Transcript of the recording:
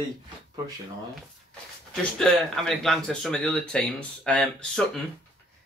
Pushing, are you? Just having a glance at some of the other teams. Sutton.